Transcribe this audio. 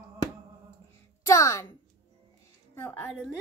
Done. Now add a little.